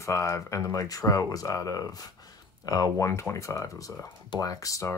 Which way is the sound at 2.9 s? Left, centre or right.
Left.